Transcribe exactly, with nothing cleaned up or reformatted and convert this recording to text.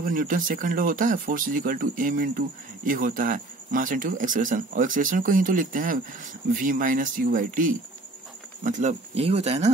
Newton second law होता है, force is equal to m into a होता है, mass into acceleration. और एक्सेलरेशन को ही तो लिखते हैं v minus u by t, मतलब यही होता है ना।